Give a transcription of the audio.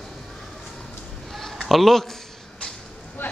Oh, look.